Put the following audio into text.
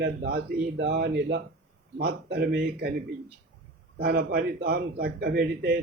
దాసీదానిలా మాత్రమే కనిపించి తన పని తాను చక్కబెడితే.